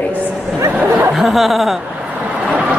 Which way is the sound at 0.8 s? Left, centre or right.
Right.